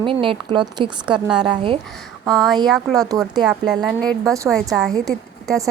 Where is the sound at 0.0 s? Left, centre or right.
Right.